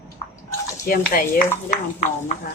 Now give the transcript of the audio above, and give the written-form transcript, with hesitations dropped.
กระเทียมใส่เยอะจะได้หอมๆนะคะ